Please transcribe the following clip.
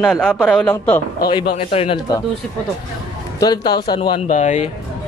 Ah, pareho lang to. O, ibang Eternal to. 12 po to. 12,000 1 by.